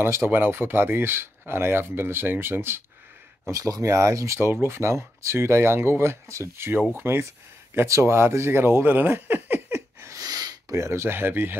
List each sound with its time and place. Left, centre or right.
0.0 s speech: right
3.4 s speech: right
4.5 s speech: right
9.8 s a sound: right
10.1 s a sound: right
10.8 s speech: right